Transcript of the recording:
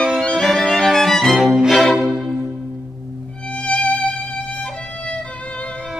(no speech)